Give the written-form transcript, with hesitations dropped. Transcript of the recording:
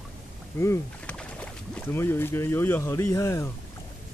嗯，怎么有一个人游泳好厉害哦？